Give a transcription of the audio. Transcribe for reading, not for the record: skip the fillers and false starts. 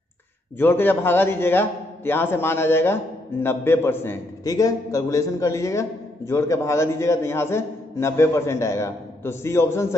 जोड़ के जब भागा दीजिएगा तो यहाँ से मान आ जाएगा 90%। ठीक है, कैलकुलेशन कर लीजिएगा, जोड़ के भागा दीजिएगा तो यहाँ से 90% आएगा। तो सी ऑप्शन।